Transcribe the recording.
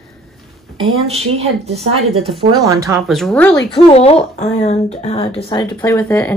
And she had decided that the foil on top was really cool and decided to play with it.